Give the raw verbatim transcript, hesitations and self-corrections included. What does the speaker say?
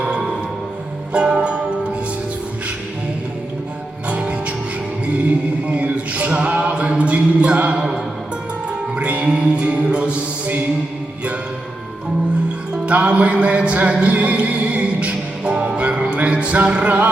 Місяць в вишині, небі чужини, з жалем дійняв, мрії розсіяв. Та минеться ніч, обернеться.